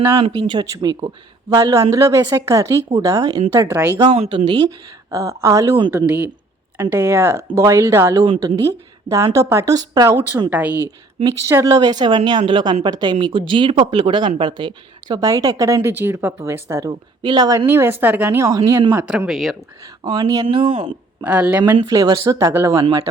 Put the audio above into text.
అనిపించవచ్చు మీకు. వాళ్ళు అందులో వేసే కర్రీ కూడా ఎంత డ్రైగా ఉంటుంది. ఆలు ఉంటుంది, అంటే బాయిల్డ్ ఆలు ఉంటుంది, దాంతోపాటు స్ప్రౌట్స్ ఉంటాయి. మిక్స్చర్లో వేసేవన్నీ అందులో కనపడతాయి మీకు. జీడిపప్పులు కూడా కనపడతాయి. సో బయట ఎక్కడండి జీడిపప్పు వేస్తారు? వీళ్ళు అవన్నీ వేస్తారు కానీ ఆనియన్ మాత్రం వేయరు. Onion, lemon flavours తగలవు అనమాట.